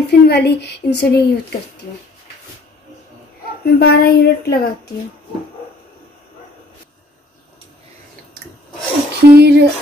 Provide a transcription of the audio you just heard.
पेनफिल वाली insulin use करती हूँ। मैं 12 यूनिट लगाती हूँ। खीर।